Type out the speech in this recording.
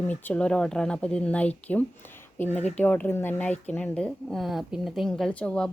ഒരുമിച്ചുള്ളൊരു ഓർഡറാണ്. അപ്പോൾ ഇത് ഇന്ന് അയക്കും. ഇന്ന് കിട്ടിയ ഓർഡർ ഇന്ന് തന്നെ അയക്കുന്നുണ്ട്. പിന്നെ തിങ്കൾ, ചൊവ്വ,